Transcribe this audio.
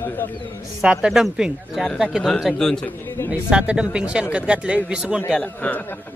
7 dumping, 4 चाकी, 2 चाकी? 2 चाकी. म्हणजे 7 डम्पिंग शेणखत घातले 20 गुंठ्याला. हा.